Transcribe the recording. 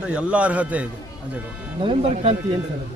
ಎಲ್ಲ ಅರ್ಹತೆ ಇದೆ ನಂಜೇಗೌಡ. ನವೆಂಬರ್ ಕ್ರಾಂತಿ ಏನು ಸರ್ ಅದು?